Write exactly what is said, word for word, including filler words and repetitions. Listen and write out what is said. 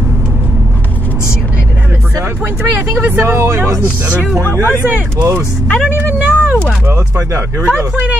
Shoot, I didn't have it. seven point three. I think it was seven. No, it wasn't seven point three. What was it? Close. I don't even know. Well, let's find out. Here we go. five point eight.